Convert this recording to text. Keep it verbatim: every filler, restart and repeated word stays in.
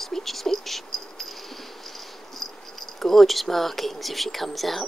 Smoochy smooch. Gorgeous markings if she comes out.